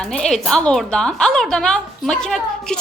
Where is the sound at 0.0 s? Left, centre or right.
Centre.